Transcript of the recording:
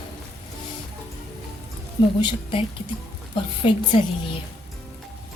बघू शकताय किती परफेक्ट झालेली आहे.